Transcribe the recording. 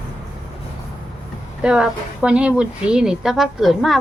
แต่ว่าพ่อใหญ่บุญศรีนี่แต่พัดเกิดมา